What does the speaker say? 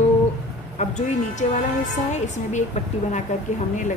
तो अब जो ये नीचे वाला हिस्सा है इसमें भी एक पट्टी बना करके हमने।